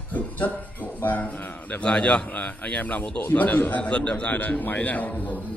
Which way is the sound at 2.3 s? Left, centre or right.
Left.